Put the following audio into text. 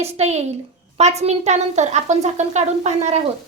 Paste येईल. 5 मिनिटानंतर आपण झाकण काढून पाहणार आहोत.